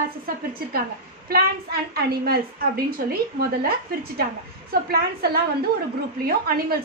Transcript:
கிளாஸஸாக பிரிச்சிருக்காங்க. Plants and animals அப்படின்னு சொல்லி முதல்ல பிரிச்சுட்டாங்க. ஸோ பிளான்ட்ஸ் எல்லாம் வந்து ஒரு குரூப்லேயும் அனிமல்ஸ்.